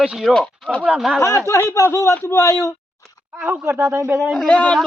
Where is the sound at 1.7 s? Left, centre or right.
Left.